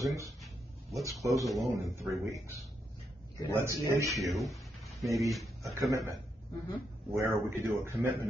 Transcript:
Let's close a loan in 3 weeks. Good Let's idea. issue maybe a commitment where we could do a commitment.